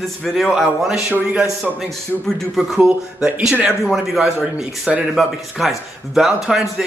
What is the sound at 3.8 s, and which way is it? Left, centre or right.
A man's voice, centre.